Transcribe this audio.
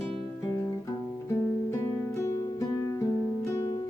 (no speech)